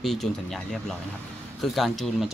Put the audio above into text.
จูนสัญญาณเรียบร้อยนะครับ คือการจูนมัน